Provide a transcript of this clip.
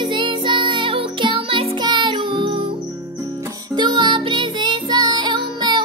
Presença é o que eu mais quero. Tua presença é o meu.